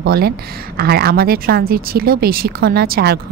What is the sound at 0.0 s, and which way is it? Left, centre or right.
Speech, right.